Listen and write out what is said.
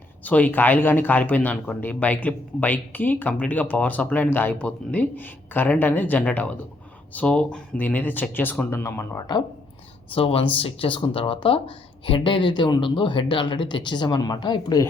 So ఈ coil కానీ కాలిపోయింది అనుకోండి, బైక్కి కంప్లీట్గా పవర్ సప్లై అనేది ఆగిపోతుంది, కరెంట్ అనేది జనరేట్ అవ్వదు. సో దీన్ని అయితే చెక్ చేసుకుంటున్నాం అనమాట. So once check చేసుకున్న తర్వాత హెడ్ ఏదైతే ఉంటుందో హెడ్ ఆల్రెడీ తెచ్చేసామన్నమాట. ఇప్పుడు.